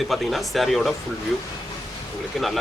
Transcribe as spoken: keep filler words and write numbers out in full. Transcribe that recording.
இது பார்த்தீங்கன்னா சாரியோட ஃபுல் வியூ உங்களுக்கு நல்லா.